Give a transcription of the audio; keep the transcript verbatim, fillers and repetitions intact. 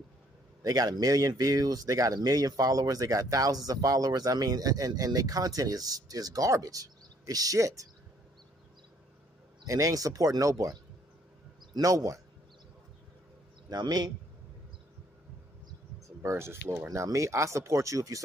They got a million views. They got a million followers. They got thousands of followers. I mean, and, and, and their content is, is garbage. It's shit. And they ain't supporting no one. No one. Now me, some birds just flew over. Now me, I support you if you